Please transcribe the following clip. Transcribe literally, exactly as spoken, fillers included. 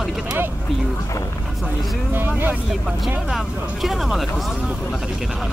までいけたかっていうと、その二重曲がり、まあ、キララ、キララまでは確実に僕の中でいけたかな。